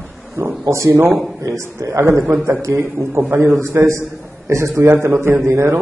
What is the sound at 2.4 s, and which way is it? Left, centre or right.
A man's voice, right.